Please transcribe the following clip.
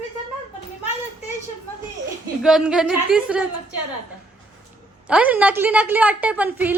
पण मी माझ्या टेन्शन मध्ये. गणगणित तिसरं. चेहरा आता. अरे, नकली नकली वाटतंय पण फील.